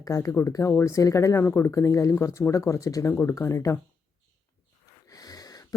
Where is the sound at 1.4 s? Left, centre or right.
Left.